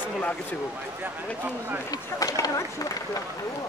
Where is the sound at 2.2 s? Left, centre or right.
Left.